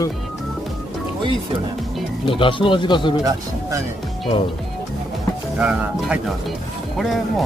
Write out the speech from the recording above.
これいいっすよね。だしの味がする。だしだね。うん。だからな、入ってます。これもう。